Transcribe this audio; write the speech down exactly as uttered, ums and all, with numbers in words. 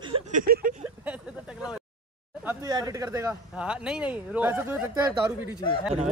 वैसे तो टकला। अब तो ये एडिट कर देगा। हाँ नहीं नहीं रो। वैसे तुझे लगता है दारू पीनी चाहिए।